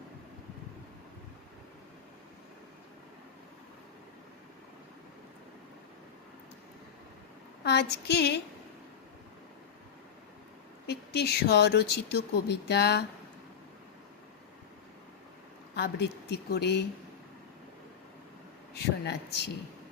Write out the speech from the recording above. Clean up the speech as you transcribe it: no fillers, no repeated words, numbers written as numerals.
আজকে একটি স্বরচিত কবিতা আবৃত্তি করে শোনাচ্ছি।